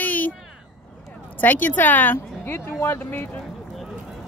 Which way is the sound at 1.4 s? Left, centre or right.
Left.